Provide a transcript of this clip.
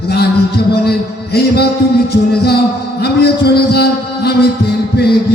আলীকে বলেন, এইবার তুমি চলে যাও, আমিও চলে যাই, আমি তেল পেয়ে।